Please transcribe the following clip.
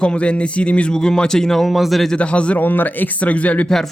En-Nesyri'miz bugün maça inanılmaz derecede hazır. Onlar ekstra güzel bir performans.